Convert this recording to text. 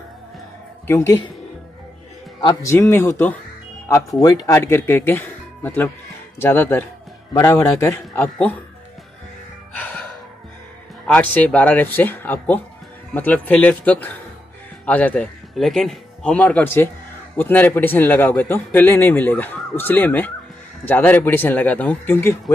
क्योंकि आप जिम में हो तो आप वेट ऐड कर करके मतलब ज़्यादातर बढ़ा बढ़ा कर आपको 8 से 12 रेप से आपको मतलब फेलियर तक आ जाता है, लेकिन होम वर्कआउट से उतना रेपिटेशन लगाओगे तो फेलियर नहीं मिलेगा। इसलिए मैं ज़्यादा रेपिटेशन लगाता हूँ, क्योंकि।